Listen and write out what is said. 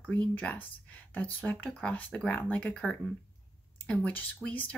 Green dress that swept across the ground like a curtain, and which squeezed her.